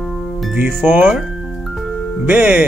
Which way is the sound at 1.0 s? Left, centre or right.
Centre.